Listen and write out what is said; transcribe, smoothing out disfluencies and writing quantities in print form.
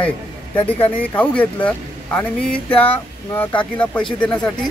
आहे त्या ठिकाणी खाऊ घेतलं आणि मी त्या काकीला पैसे देण्यासाठी.